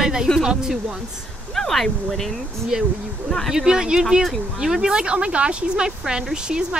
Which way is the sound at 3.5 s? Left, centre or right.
Centre.